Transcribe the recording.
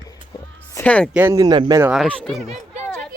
Sen kendinden beni karıştırma.